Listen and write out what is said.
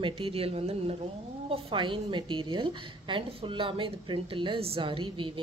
Material வந்து ரொம்ப fine material and ஃபுல்லாமே இது பிரிண்ட் இல்லை, ஜரி வீவிங்.